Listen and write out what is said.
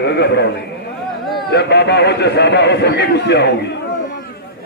घबराओ नहीं, चाहे बाबा हो चाहे साबा हो, सबकी कुश्तियां होंगी।